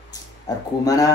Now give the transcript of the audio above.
Arkumana.